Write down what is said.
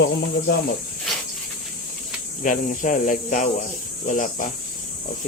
Ako manggagamot. Galing na siya, like tawas. Wala pa. O, sige.